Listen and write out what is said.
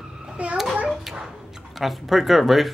That's pretty good, right?